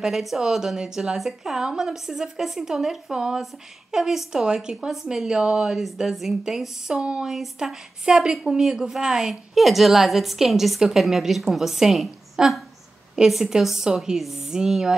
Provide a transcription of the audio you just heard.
Ela diz: ô, dona Edilásia, calma, não precisa ficar assim tão nervosa. Eu estou aqui com as melhores das intenções, tá? Se abre comigo, vai. E a Edilásia diz: quem disse que eu quero me abrir com você? Ah, esse teu sorrisinho.